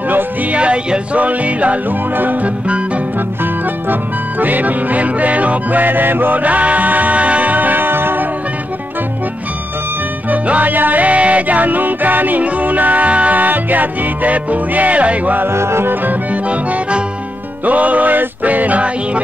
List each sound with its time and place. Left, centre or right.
0.5 s speech: right
1.1 s music: right
1.9 s music: right
3.9 s music: right
7.5 s music: right
10.3 s music: right
10.6 s music: right
12.4 s music: right
16.4 s accordion: right
17.6 s music: right